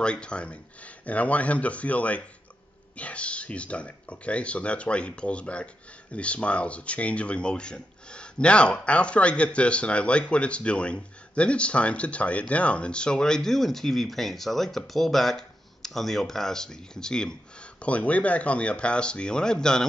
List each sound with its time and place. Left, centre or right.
0.0 s speech: centre
17.7 s speech: left